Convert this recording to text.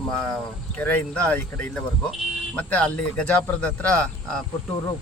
ಕೆರೆಯಿಂದ ಈ ಕಡೆ ಇಲ್ಲಿವರೆಗೂ, ಮತ್ತು ಅಲ್ಲಿ ಗಜಾಪುರದ ಹತ್ರ ಕೊಟ್ಟೂರು.